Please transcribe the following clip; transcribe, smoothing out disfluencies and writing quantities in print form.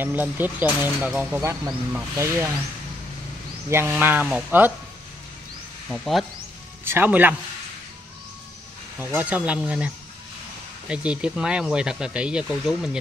Em lên tiếp cho anh em bà con cô bác mình một cái Yanmar 1S 1S 65 1S 65 nha anh em. Cái chi tiết máy em quay thật là kỹ cho cô chú mình nhìn.